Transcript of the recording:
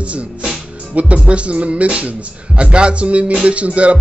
With the risks and the missions. I got so many missions that I